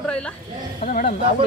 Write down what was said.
ಇಲ್ಲ. ಅದೇ ಮೇಡಮ್.